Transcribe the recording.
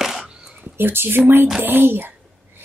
Eu tive uma ideia.